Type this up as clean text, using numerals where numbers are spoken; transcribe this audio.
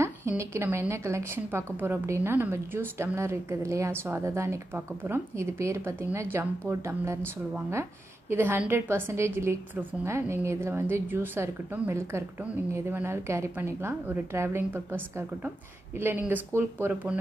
இன்றைக்கி நம்ம என்ன கலெக்ஷன் பார்க்க போகிறோம் அப்படின்னா, நம்ம ஜூஸ் டம்ளர் இருக்குது இல்லையா, ஸோ அதை தான் இன்றைக்கி பார்க்க போகிறோம். இது பேர் பார்த்திங்கன்னா ஜம்போ டம்ளர்னு சொல்லுவாங்க. இது 100% லீக் ப்ரூஃபுங்க. நீங்கள் இதில் வந்து ஜூஸாக இருக்கட்டும், மில்காக இருக்கட்டும், நீங்கள் எது வேணாலும் கேரி பண்ணிக்கலாம். ஒரு ட்ராவலிங் பர்பஸ்க்காக இருக்கட்டும், இல்லை நீங்கள் ஸ்கூலுக்கு போகிற பொண்ணு.